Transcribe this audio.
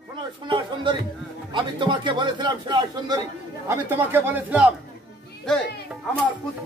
শোনো সোনা সুন্দরী, আমি তোমাকে বলেছিলাম, সোনা সুন্দরী, আমি তোমাকে বলেছিলাম যে আমার।